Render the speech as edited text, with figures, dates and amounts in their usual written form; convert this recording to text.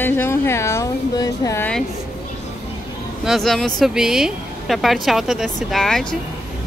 R$1, R$2. Nós vamos subir para a parte alta da cidade.